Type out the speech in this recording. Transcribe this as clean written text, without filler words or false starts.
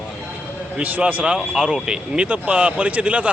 विश्वासराव आरोटे. मी तर परिचय दिलाच.